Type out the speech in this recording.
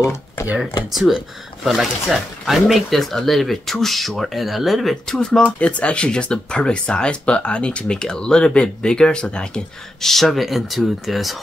Air into it. But like I said, I make this a little bit too short and a little bit too small. It's actually just the perfect size, but I need to make it a little bit bigger so that I can shove it into this.